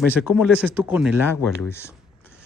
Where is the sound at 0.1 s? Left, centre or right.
Centre.